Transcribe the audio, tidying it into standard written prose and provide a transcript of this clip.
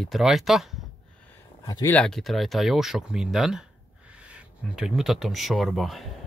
Itt rajta. Hát világít rajta jó sok minden. Úgyhogy mutatom sorba.